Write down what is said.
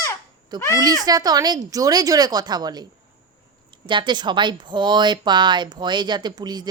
তো পুলিশরা তো অনেক জোরে জোরে কথা বলে, যাতে সবাই ভয় পায়, ভয়ে যাতে পুলিশদের।